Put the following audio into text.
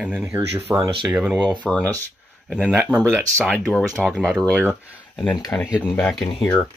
And then here's your furnace. So you have an oil furnace. And then that, remember that side door I was talking about earlier? And then kind of hidden back in here.